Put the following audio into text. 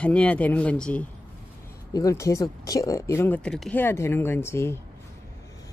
다녀야 되는 건지, 이걸 계속 이런 것들을 해야 되는 건지.